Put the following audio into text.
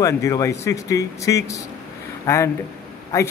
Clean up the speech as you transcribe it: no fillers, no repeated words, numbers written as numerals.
and 0 by 66, and I